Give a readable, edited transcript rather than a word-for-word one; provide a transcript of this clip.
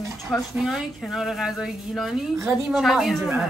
چاشنی‌های کنار غذای گیلانی قدیم ما اینجور.